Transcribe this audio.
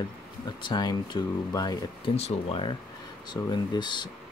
A time to buy a tinsel wire. So in this